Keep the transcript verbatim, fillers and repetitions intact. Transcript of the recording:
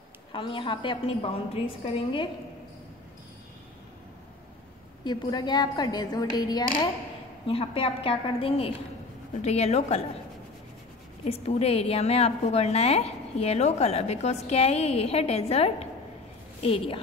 हम यहाँ पे अपनी बाउंड्रीज करेंगे। ये पूरा क्या है आपका डेजर्ट एरिया है। यहाँ पे आप क्या कर देंगे, येलो कलर। इस पूरे एरिया में आपको करना है yellow colour, because क्या है ये, ये है डेजर्ट एरिया।